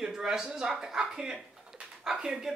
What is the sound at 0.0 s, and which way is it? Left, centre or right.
Speech, centre.